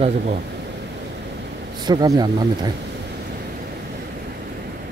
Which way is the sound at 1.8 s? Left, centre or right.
Centre.